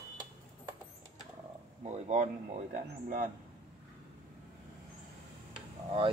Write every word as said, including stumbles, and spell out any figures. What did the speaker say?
mười vôn, mười cái nó không lên. Rồi.